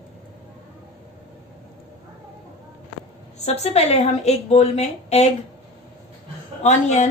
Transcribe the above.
सबसे पहले हम एक बोल में एग, ऑनियन।